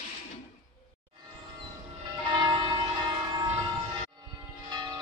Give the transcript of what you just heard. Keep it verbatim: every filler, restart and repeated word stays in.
(no speech)